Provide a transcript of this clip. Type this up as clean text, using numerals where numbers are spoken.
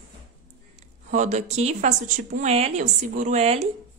Rodo aqui, faço tipo um L, eu seguro o L.